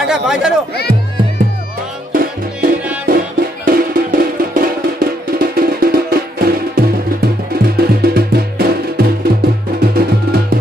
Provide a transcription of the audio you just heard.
పైసలు.